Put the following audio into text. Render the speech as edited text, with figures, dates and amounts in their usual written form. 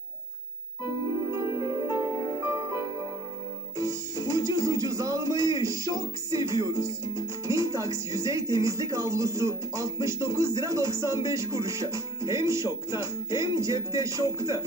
Ucuz ucuz almayı şok seviyoruz. Mintax yüzey temizlik havlusu 69 lira 95 kuruşa. Hem şokta hem cepte şokta.